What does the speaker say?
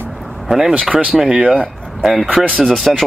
Her name is Chris Mejia, and Chris is a Central